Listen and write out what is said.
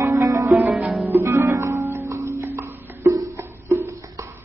(no speech)